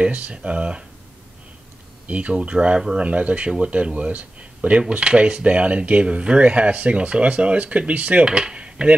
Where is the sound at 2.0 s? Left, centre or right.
Right.